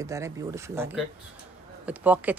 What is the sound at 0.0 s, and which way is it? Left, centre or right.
Speech, centre.